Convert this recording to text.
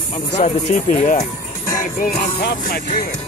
Inside the teepee, yeah. I'm trying to build on top of my trailer.